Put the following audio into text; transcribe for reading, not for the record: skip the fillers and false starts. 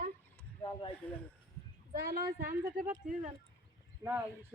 জাল রাইখে যাবে। জাল হয় সান যেতে পারছি। না।